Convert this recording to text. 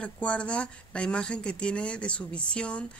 Recuerda la imagen que tiene de su visión.